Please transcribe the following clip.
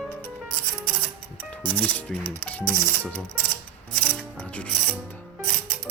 돌릴 수도 있는 기능이 있어서 아주 좋습니다.